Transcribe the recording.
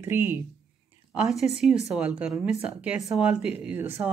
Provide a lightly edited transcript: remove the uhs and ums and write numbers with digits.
3۔ آز چھِ اَسہِ ہِوی سوال کَرُن۔ کیٛازِ سوال تہِ، سوال۔